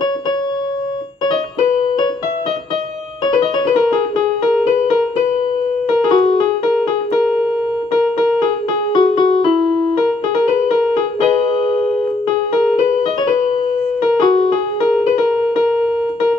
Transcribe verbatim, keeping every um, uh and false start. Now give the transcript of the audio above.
(no speech)